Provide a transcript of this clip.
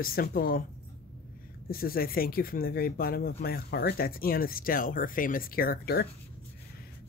Simple. This is I thank you from the very bottom of my heart. That's Anne Estelle, her famous character.